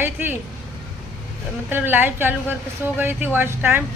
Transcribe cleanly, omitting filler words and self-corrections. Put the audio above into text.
थी, मतलब लाइव चालू करके सो गई थी। Watch time.